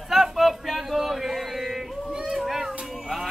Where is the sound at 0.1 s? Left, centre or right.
Centre.